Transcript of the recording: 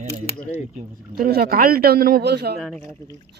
திரும்ப சார், கால்கிட்ட வந்து நம்ம போதும் சார்.